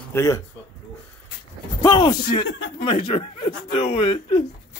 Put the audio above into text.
Yeah. Oh shit, Major, just do it.